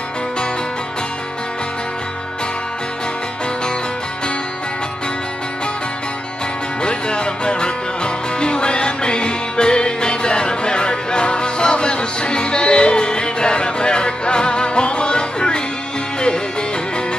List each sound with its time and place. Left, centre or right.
6.8 s music: left